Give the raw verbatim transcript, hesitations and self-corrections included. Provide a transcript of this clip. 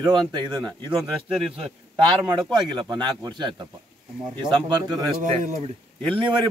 ಇರುವಂತ ಇದನ್ನ ಇದೊಂದು ರಸ್ತೆ ಟಾರ್ ಮಾಡೋಕ್ಕೂ ಆಗಿಲ್ಲಪ್ಪ, ನಾಲ್ಕು ವರ್ಷ ಆಯ್ತಪ್ಪ ಈ ಸಂಪರ್ಕದ ರಸ್ತೆ ಎಲ್ಲಿವರೆಗೆ.